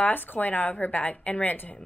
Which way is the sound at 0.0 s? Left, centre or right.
Left.